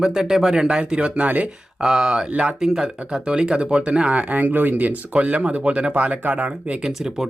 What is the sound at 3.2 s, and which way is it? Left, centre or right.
Speech, right.